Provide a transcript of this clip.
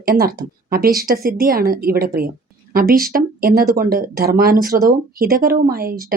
എന്നർത്ഥം. അഭീഷ്ടസിദ്ധിയാണ് ഇവിടെ പ്രിയം. അഭീഷ്ടം എന്നതുകൊണ്ട് ധർമാനുസൃതവും ഹിതകരവുമായ ഇഷ്ടങ്ങൾ.